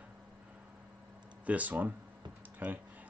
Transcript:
This one, okay.